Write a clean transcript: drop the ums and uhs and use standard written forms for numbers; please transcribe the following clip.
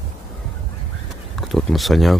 Кто-то на санях.